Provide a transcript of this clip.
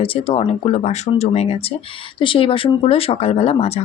তো অনেকগুলো বাসন জমে গেছে, তো সেই বাসনগুলো সকালবেলা মাজা।